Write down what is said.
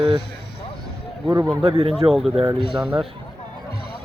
Grubunda birinci oldu değerli izleyenler.